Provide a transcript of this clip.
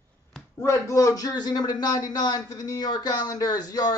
Red Glow jersey number to 99 for the New York Islanders,